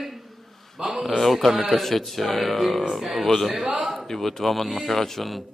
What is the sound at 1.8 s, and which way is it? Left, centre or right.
Speech, centre.